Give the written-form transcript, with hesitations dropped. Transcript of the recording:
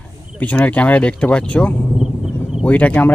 পিছনের ক্যামেরায় দেখতে পাচ্ছ, ওইটাকে আমরা।